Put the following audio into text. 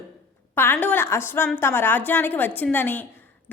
పాండవుల అశ్వం తమ రాజ్యానికి వచ్చిందని.